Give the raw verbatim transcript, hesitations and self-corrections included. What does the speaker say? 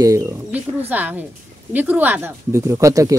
बिकरू साह है, बिकरू यादव। बिकरू कतऽ के?